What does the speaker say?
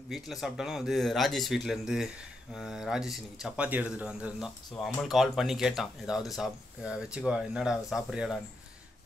வீட்டில் சாப்பிட்டாலும் வந்து ராஜேஷ் வீட்டிலேருந்து, ராஜேஷ் இன்னைக்கு சப்பாத்தி எடுத்துகிட்டு வந்திருந்தான். ஸோ அமல் கால் பண்ணி கேட்டான், ஏதாவது வச்சுக்கோ, என்னடா சாப்பிட்றியாடான்னு.